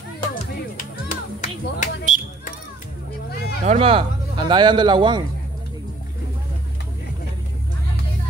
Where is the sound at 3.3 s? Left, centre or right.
Left.